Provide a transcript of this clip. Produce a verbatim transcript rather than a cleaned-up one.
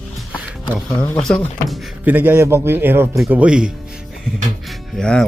Oh, pasok. Pinagyayabang ko yung error free ko, boy. Ayan.